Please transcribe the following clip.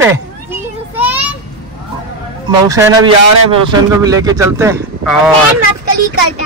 हुसैन अभी आ रहे हैं, फिर हुसैन को भी लेके चलते हैं। और।